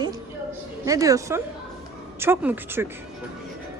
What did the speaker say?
Ne diyorsun? Çok mu küçük?